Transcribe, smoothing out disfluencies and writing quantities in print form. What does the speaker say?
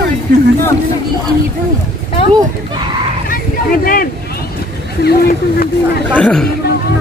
Ay, Beb. Ano isang kandila?